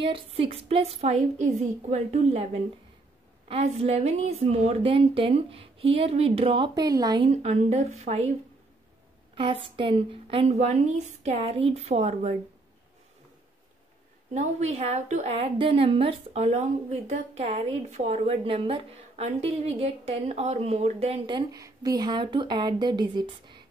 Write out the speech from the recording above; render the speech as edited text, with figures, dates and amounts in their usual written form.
Here 6 plus 5 is equal to 11. As 11 is more than 10, here we drop a line under 5 as 10 and 1 is carried forward. Now we have to add the numbers along with the carried forward number until we get 10 or more than 10. We have to add the digits.